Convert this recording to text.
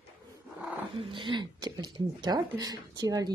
Tu as.